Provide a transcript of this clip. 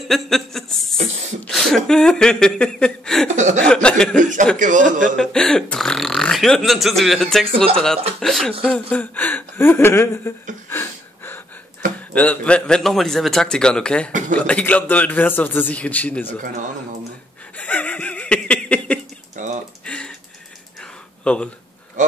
Ich hab gewonnen, Alter. Und dann tut sie wieder den Text runterraten. Ja, wend nochmal dieselbe Taktik an, okay? Ich glaub, damit wärst du auf der sicheren Schiene so. Ja, keine Ahnung haben, ne? Ja. Aber.